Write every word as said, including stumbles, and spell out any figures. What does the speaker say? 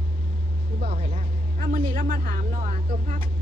คือบ่เอาให้ล่าง อ่ะมื้อนี้เรามาถามเนาะต้มผัก